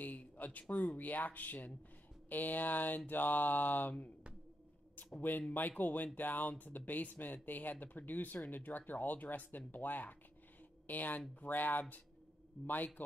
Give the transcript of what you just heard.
a true reaction. And when Michael went down to the basement, they had the producer and the director all dressed in black and grabbed Michael.